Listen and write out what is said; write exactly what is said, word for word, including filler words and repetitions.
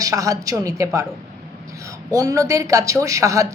সাহায্য নিতে পারো, অন্যদের কাছেও সাহায্য।